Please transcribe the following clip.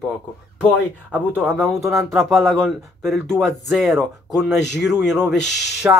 Poco. Poi abbiamo avuto un'altra palla gol per il 2-0 con Giroud in rovesciata.